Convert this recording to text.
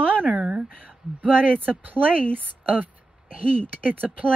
Honor, but it's a place of heat. It's a place.